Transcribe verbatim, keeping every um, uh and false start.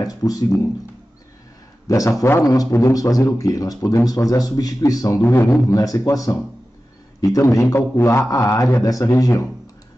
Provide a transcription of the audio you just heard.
Metros por segundo. Dessa forma, nós podemos fazer o quê? Nós podemos fazer a substituição do V um nessa equação e também calcular a área dessa região.